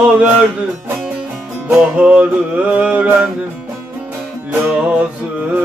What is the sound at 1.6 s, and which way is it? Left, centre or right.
Music, centre.